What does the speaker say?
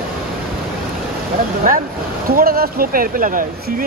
Ma'am थोड़ा सा slow पैर पे लगा है, सीधे।